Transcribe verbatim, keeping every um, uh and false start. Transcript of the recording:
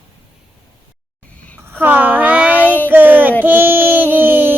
ขอให้เกิดที่ดี